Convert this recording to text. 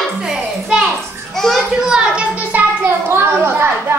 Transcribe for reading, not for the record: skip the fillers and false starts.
טוטו, הרכבת נוסעת לרומא. לא, די, די.